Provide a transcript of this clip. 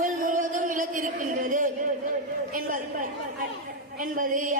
முழுவதும் நிலைத்திருக்கின்றது என்பது.